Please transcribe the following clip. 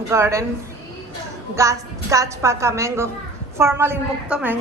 Garden, গাছ গাছ পাকা ম্যাঙ্গো, ফরমালিন মুক্ত ম্যাঙ্গো।